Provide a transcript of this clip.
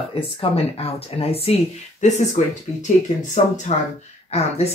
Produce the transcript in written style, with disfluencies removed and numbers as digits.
Is coming out, and I see this is going to be taking some time. This